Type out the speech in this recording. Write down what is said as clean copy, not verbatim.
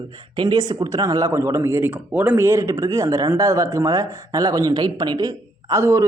10 days கொடுத்தனா நல்லா கொஞ்சம் உடம்பு ஏறிக்கும். உடம்பு ஏறிட்ட பிறகு அந்த ரெண்டாவது வாரத்துக்கு மேலே நல்லா கொஞ்சம் டைட் பண்ணிவிட்டு அது ஒரு.